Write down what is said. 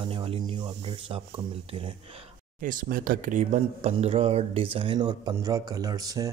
आने वाली new updates आपको मिलती रहें। इसमें तकरीबन 15 डिज़ाइन और 15 कलर्स हैं।